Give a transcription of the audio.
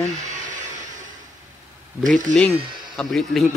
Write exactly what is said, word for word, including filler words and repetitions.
Breitling. Ka-Breitling.